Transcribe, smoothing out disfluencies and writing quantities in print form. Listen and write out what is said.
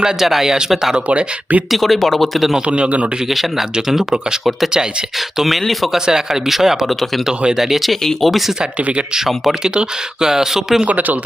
যা রায় আসবে তার উপরে ভিত্তি করেই পরবর্তীতে নতুন নিয়োগের নোটিফিকেশান রাজ্য কিন্তু প্রকাশ করতে চাইছে। তো মেনলি ফোকাসে রাখার বিষয় আপাতত কিন্তু হয়ে দাঁড়িয়েছে এই ওবিসি সার্টিফিকেট সম্পর্কিত সুপ্রিম কোর্টে চলতে।